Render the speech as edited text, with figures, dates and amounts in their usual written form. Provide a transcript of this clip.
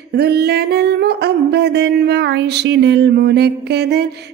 ذلنا المؤبدا وعيشنا المنكدا.